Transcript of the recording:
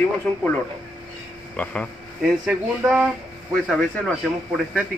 Un color. Ajá. En segunda, pues a veces lo hacemos por estética.